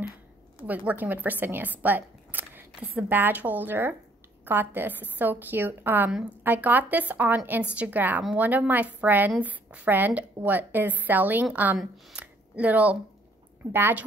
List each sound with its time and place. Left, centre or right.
0.7 s speech: right
13.7 s a woman's voice: right